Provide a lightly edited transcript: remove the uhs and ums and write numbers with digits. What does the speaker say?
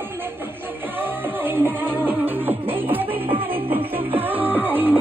Make everybody feel so high.